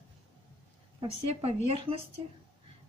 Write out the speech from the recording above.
По всей поверхности.